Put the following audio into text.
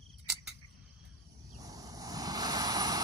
(no speech)